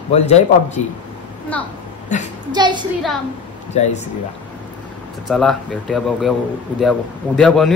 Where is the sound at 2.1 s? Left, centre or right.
Left.